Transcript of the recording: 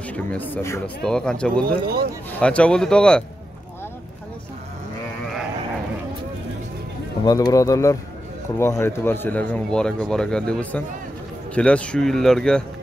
Muyassar bo'lasiz. Tog'a, qancha bo'ldi? Qancha bo'ldi, tog'a? Hurmatli birodarlar, Qurbon hayiti barchalarga muborak va barakatli bo'lsin. Kelasi shu yillarga.